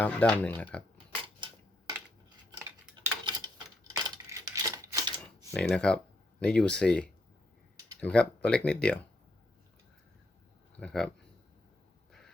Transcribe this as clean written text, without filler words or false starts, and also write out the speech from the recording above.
ด้ามหนึ่งนะครับ นี่นะครับนี่ UC เห็นไหมครับ ตัวเล็กนิดเดียว นะครับ